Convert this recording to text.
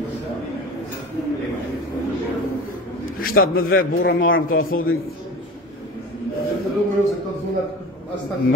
17 vetë burra me armë këto a thotin.